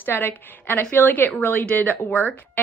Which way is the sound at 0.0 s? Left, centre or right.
Left.